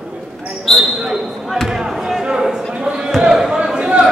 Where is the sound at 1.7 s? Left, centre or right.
Centre.